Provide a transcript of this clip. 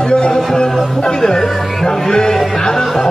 수영에서 푸는 토끼는 경주의 많은.